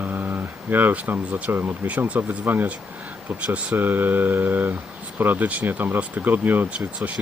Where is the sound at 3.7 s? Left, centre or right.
Right.